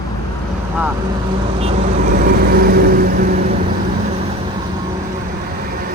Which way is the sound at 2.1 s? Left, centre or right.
Right.